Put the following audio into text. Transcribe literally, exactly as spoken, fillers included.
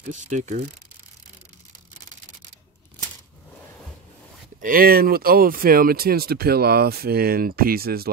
A sticker. And with old film, it tends to peel off in pieces.